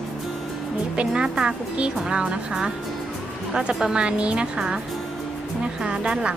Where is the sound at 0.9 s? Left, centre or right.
Centre.